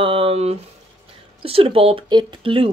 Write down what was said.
The pseudobulb, it bloomed.